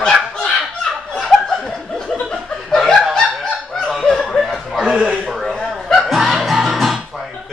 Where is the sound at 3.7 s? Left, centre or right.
Centre.